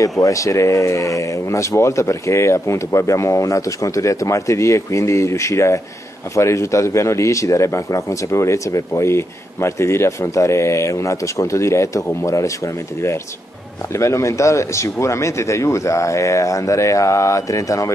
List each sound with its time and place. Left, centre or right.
0.2 s speech: left
13.9 s speech: left